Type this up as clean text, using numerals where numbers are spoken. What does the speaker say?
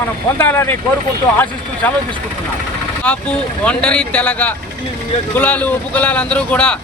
మనం పొందాలని కోరుకుంటూ ఆశిస్తూ సెలవు తీసుకుంటున్నాం. కాపు, ఒంటరి, తెలగ కులాలు, ఉపకులాలు అందరూ కూడా.